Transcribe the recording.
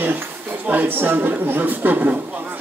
Александр Жовтоплюв.